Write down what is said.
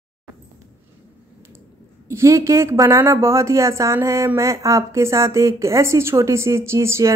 ये केक बनाना बहुत ही आसान है। मैं आपके साथ एक ऐसी छोटी सी चीज़ शेयर